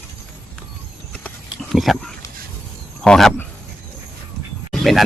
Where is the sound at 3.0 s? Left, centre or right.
Centre.